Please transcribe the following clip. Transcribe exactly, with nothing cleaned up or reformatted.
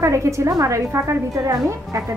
রেখেছিলাম, আর ওই ফাঁকার ভিতরে আমি একটা